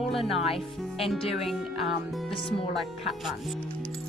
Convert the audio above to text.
Knife and doing the smaller cut ones.